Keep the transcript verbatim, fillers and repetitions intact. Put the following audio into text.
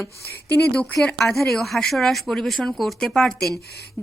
তিনি দুঃখের আধারেও হাস্যরস পরিবেশন করতে পারতেন।